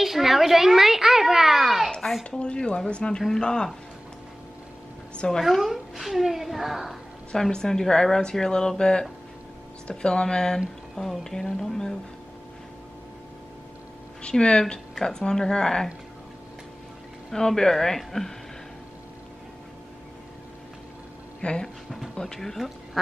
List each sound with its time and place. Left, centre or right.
0.0 s a sound: centre
2.0 s a sound: centre
2.3 s speech: left
5.4 s a child's voice: centre
7.5 s speech: centre
14.4 s speech: left
17.3 s speech: centre
21.4 s speech: left
22.2 s speech: centre